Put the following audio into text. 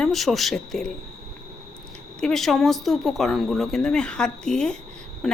সর্ষের তেল। এবার সমস্ত উপকরণগুলো কিন্তু আমি হাত দিয়ে মানে।